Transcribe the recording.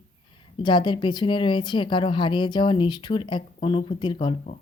যাদের পেছনে রয়েছে কারো হারিয়ে যাওয়া নিষ্ঠুর এক অনুভূতির গল্প।